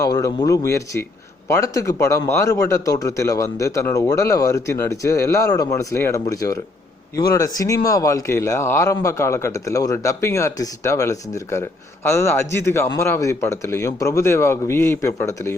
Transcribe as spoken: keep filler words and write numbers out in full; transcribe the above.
அவரோட முழு முயற்சி. படத்துக்கு படம் மாறுபட்ட தோற்றத்தில் வந்து தன்னோட உடலை வருத்தி நடித்து எல்லாரோட மனசுலையும் இடம் பிடிச்சவர். இவரோட சினிமா வாழ்க்கையில் ஆரம்ப காலகட்டத்தில் ஒரு டப்பிங் ஆர்டிஸ்டாக வேலை செஞ்சிருக்காரு. அதாவது அஜித்துக்கு அமராவதி படத்துலையும், பிரபுதேவாவுக்கு விஐபி படத்துலையும்.